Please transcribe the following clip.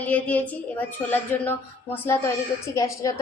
জ্বালিয়ে দিয়েছি। এবার ছোলার জন্য মশলা তৈরি করছি। গ্যাসটা যত।